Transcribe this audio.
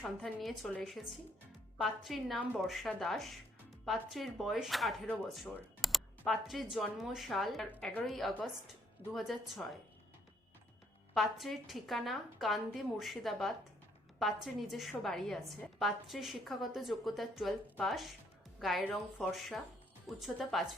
সন্ধান নিয়ে চলে এসেছি। পাত্রীর নাম বর্ষা দাস। পাত্রীর বয়স 18 বছর। পাত্রীর জন্ম সাল 11ই আগস্ট 2006। পাত্রীর ঠিকানা কান্দি, মুর্শিদাবাদ। পাত্রীর নিজস্ব বাড়ি আছে। পাত্রীর শিক্ষাগত যোগ্যতা 12 পাস, গায়ের রং ফর্সা, উচ্চতা 5।